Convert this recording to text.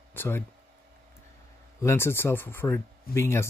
So it lends itself for it being as